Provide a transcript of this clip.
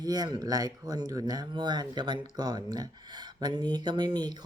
เยี่ยมหลายคนอยู่นะเมื่อวานกับวันก่อนนะ วันนี้ก็ไม่มี